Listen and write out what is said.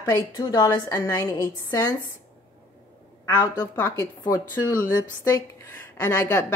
Paid $2.98 out of pocket for two lipstick, and I got